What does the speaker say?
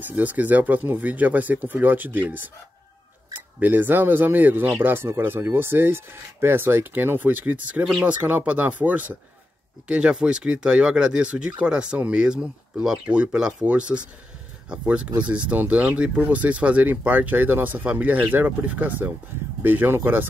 Se Deus quiser, o próximo vídeo já vai ser com o filhote deles. Belezão, meus amigos? Um abraço no coração de vocês. Peço aí que quem não for inscrito, se inscreva no nosso canal para dar uma força. E quem já foi inscrito aí, eu agradeço de coração mesmo pelo apoio, pela força, a força que vocês estão dando e por vocês fazerem parte aí da nossa família Reserva Purificação. Beijão no coração.